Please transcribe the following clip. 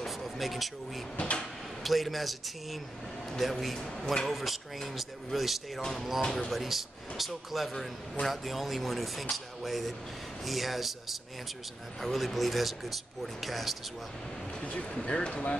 Of making sure we played him as a team, that we went over screens, that we really stayed on him longer. But he's so clever, and we're not the only one who thinks that way, that he has some answers, and I really believe he has a good supporting cast as well. Did you compare it to last